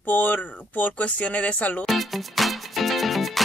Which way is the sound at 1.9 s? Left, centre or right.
Centre.